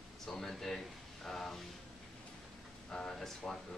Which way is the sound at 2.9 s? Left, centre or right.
Centre.